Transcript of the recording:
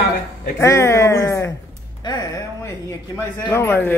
Né? É que zerou pela luz. É um errinho aqui, mas é. Não, mas